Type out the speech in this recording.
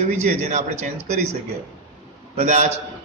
એવી છે જેને આપણે ચેન્જ કરી શકીએ કદાચ.